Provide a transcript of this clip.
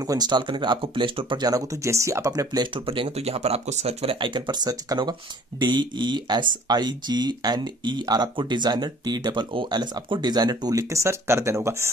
को इंस्टॉल करने के लिए आपको प्ले स्टोर पर जाना होगा। तो जैसे ही आप अपने प्ले स्टोर पर जाएंगे तो यहाँ पर आपको सर्च वाले आइकन पर सर्च करना होगा DESIGNER, आपको डिजाइनर TOOLS, आपको डिजाइनर टूल लिख के सर्च कर देना होगा।